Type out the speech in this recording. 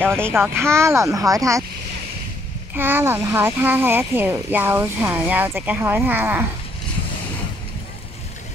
到呢個卡倫海灘，卡倫海灘係一條又長又直嘅海灘啊！